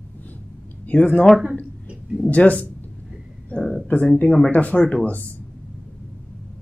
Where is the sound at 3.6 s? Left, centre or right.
Centre.